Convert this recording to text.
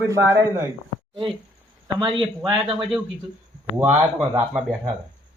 મારે નહીં. એ તમારી એ ભુવા આયા તા જેવું કીધું? ભુવા આયા તો પણ રાતના બેઠા હતા.